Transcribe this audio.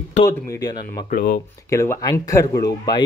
ಕಿತ್ತೋದ್ media ನನ್ನ ಮಕ್ಕಳು, ಕೆಲವು ಆ್ಯಂಕರ್ಗಳು ಬಾಯಿ.